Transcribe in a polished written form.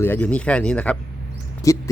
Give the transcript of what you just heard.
เหลืออยู่นี่แค่นี้นะครับ คิด